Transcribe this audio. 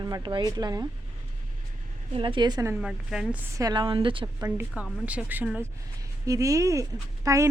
అనమాట, వైట్లోనే ఇలా చేశాను అనమాట ఫ్రెండ్స్. ఎలా ఉందో చెప్పండి కామెంట్ సెక్షన్లో. ఇది పైన.